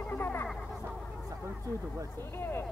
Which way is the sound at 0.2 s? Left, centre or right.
Left.